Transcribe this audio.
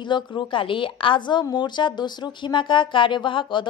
तिलक रोकाले आज मोर्चा दोस्रो खेमाका कार्यवाहक।